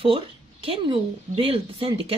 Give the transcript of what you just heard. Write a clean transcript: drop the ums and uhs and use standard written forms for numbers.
4. Can you build sand.